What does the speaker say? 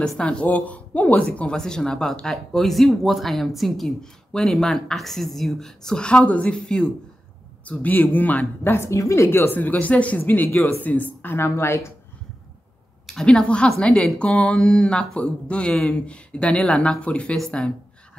Understand, or what was the conversation about? Or is it what I am thinking when a man asks you, so how does it feel to be a woman? That's, you've been a girl since, because she said she's been a girl since, and I'm like, I've been at for house now, then come knock for Daniella knock for the first time.